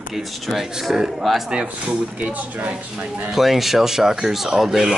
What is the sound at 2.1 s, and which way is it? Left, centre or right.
Speech, right.